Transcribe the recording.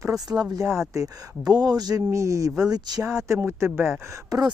Прославляти, Боже мій, величатиму тебе.